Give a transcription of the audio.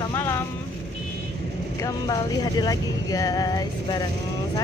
Malam. Kembali hadir lagi guys bareng.